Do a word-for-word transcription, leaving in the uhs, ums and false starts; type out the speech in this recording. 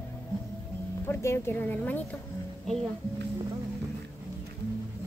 Porque yo quiero un hermanito. Ella.